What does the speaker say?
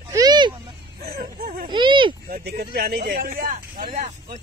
दिक्कत भी आनी चाहिए।